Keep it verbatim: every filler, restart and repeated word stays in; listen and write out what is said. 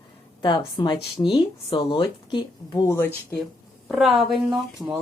Та смачні солодкі булочки. Правильно, молодці.